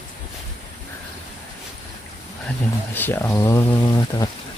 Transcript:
Aduh, Masya Allah, teman.